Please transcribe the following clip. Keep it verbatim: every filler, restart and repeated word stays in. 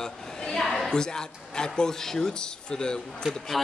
Was at, at both shoots for the for the pilot.